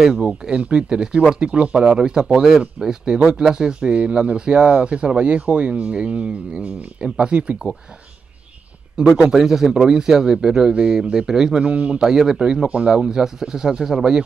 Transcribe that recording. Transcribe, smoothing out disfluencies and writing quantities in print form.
Facebook, en Twitter, escribo artículos para la revista Poder, doy clases en la Universidad César Vallejo y en Pacífico. Doy conferencias en provincias de periodismo, en un taller de periodismo con la Universidad César Vallejo.